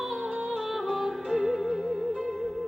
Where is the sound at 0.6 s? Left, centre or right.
Centre.